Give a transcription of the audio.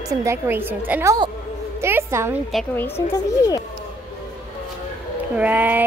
Some decorations. And oh, there's some decorations over here. Right.